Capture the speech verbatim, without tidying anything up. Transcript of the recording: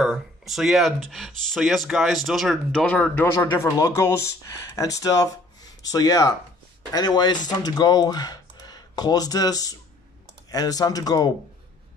So yeah, so yes guys, those are those are those are different logos and stuff. So yeah. Anyways, it's time to go close this, and it's time to go.